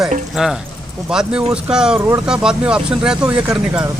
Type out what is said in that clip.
है। वो बाद में वो उसका रोड का बाद में ऑप्शन रहे तो ये करने का।